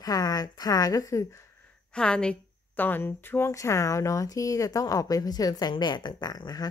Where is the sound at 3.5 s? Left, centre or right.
Left.